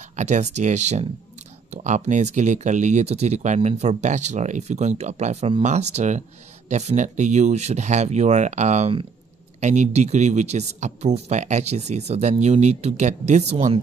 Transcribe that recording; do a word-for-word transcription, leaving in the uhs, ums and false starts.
Attestation. तो आपने इसके लिए कर ली। ये तो थी requirement for bachelor. If you going to apply for master, definitely you should have your um, any degree which is approved by H E C. So then you need to get this one.